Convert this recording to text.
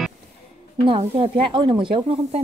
Nou, hier heb jij. Oh, dan moet je ook nog een pen.